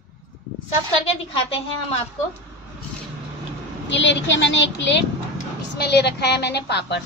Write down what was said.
सब करके दिखाते हैं हम आपको। ये ले रखी है मैंने एक प्लेट, इसमें ले रखा है मैंने पापड़।